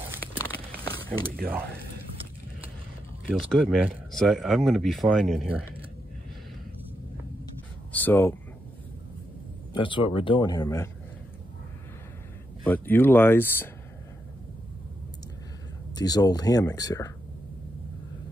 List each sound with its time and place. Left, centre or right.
1.3 s speech: right
3.3 s speech: centre
7.9 s speech: centre
9.8 s speech: centre
12.6 s speech: centre
15.9 s speech: centre